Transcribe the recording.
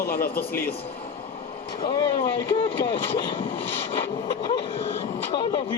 Нас до сліз. Oh my God, guys. Proud of.